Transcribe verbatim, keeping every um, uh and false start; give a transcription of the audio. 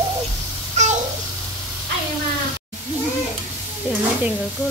Thì nó tiền cái cô.